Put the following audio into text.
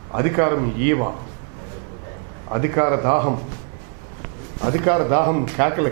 అధికారం ఈవ, అధికార దాహం, అధికార దాహం కేకలు.